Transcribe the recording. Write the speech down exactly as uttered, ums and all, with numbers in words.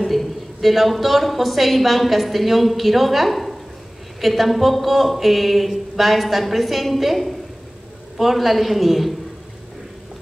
Del autor José Iván Castellón Quiroga, que tampoco eh, va a estar presente por la lejanía.